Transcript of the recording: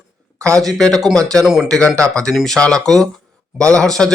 కాజీపేటకు మధ్యాహ్నం 1:10, బల్హర్ష.